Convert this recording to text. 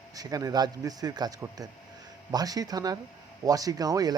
সেখানে রাজমিস্ত্রির কাজ করতেন। ভাসি থানার ওয়াসিগাঁও এলাকা।